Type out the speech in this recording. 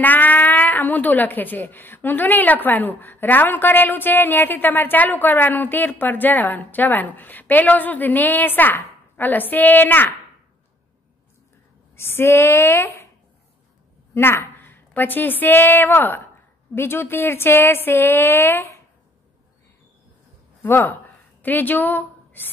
ના, આમ ઊંધું લખે છે, ઊંધું નહીં લખવાનું. રાઉન્ડ કરેલું છે ત્યાંથી તમારે ચાલુ કરવાનું, તીર પર જવાનું. પેલો શું? નેસા, એટલે સેના, સે ના, પછી સેવ, બીજું તીર છે સે વ, ત્રીજું.